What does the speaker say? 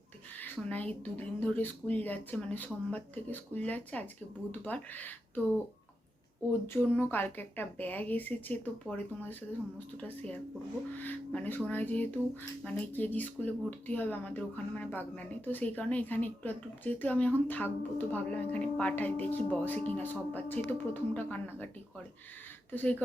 সোনাই দুদিন ধরে স্কুল যাচ্ছে, মানে সোমবার থেকে স্কুল যাচ্ছে, আজকে বুধবার। তো ওর জন্য কালকে একটা ব্যাগ এসেছে, তো পরে তোমাদের সাথে সমস্তটা শেয়ার করব। মানে সোনাই যেহেতু মানে কেজি স্কুলে ভর্তি হবে আমাদের ওখানে, মানে বাগনানে, তো সেই কারণে এখানে একটু একটু যেহেতু আমি এখন থাকবো, তো ভাবলাম এখানে পাঠাই, দেখি বসে কিনা। সব বাচ্চাই তো প্রথমটা কান্নাকাটি করে, তো সেই।